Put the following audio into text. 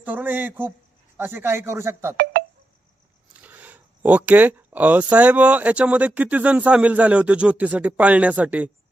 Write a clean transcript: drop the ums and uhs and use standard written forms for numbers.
तरुणही खूप असे काही करू शकतात. ओके. साहेब, याच्यामध्ये किती जण सामील झाले होते ज्योतीसाठी पाळण्यासाठी?